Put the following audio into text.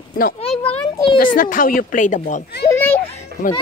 No. I want you. That's not how you play the ball.